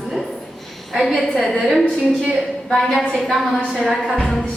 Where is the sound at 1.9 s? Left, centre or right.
Centre.